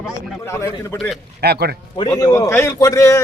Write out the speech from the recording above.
ನಾನು ಹೇಳ್ತೀನಿ ಬಿಡ್ರಿ. ಕೊಡ್ರಿ. ಕೈಯಲ್ಲಿ ಕೊಡ್ರಿ.